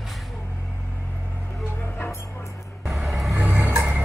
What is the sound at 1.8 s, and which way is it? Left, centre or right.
Music, left.